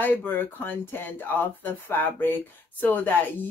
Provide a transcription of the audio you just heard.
Fiber content of the fabric so that